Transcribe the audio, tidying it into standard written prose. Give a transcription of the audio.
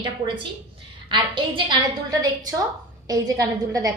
এটা পরেছি। আর এই যে কানের দুলটা দেখছো, এই যে কানের দুলটা দেখো।